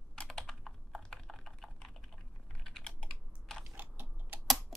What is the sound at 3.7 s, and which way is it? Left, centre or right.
Typing, right.